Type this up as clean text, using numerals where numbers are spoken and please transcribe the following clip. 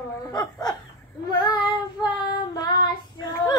One for my soul.